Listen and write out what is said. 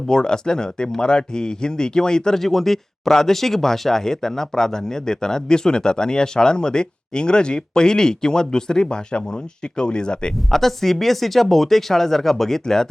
Board असल्यानं ते मराठी, हिंदी किंवा इतर जी कोणती प्रादेशिक भाषा आहे त्यांना प्राधान्य देताना दिसून येतात आणि या शाळांमध्ये इंग्रजी पहिली किंवा दुसरी भाषा म्हणून शिकवली जाते. आता सीबीएसईच्या बहुतेक शाळा जर का बघितल्या.